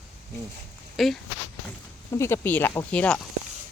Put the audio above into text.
เอ๊ะ น้ำพริกกะปิละ โอเคละ